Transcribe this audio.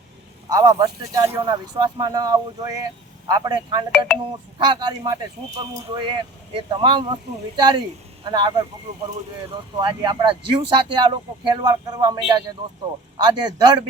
આવા ભ્રષ્ટાચારીઓના વિશ્વાસમાં ન આવવું જોઈએ. આપણે થાનગઢનું સુખાકારી માટે શું કરવું જોઈએ એ તમામ વસ્તુ વિચારી અને આગળ પગલું ભરવું જોઈએ દોસ્તો. આજે આપણા જીવ સાથે આ લોકો ખેલવાડ કરવા માંડ્યા છે દોસ્તો. આજે ધડ.